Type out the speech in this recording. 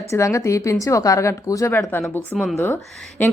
ఖచ్చితంగా తీపించి ఒక అరగంట కూర్చోబెడతాను బుక్స్ ముందు.